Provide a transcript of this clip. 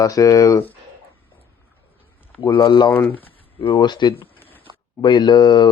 असे गुलाल लावून व्यवस्थित बैल.